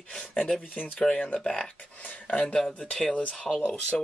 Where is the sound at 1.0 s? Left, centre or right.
Left.